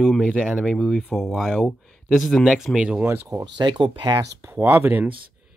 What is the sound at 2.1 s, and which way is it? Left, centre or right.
Speech, centre.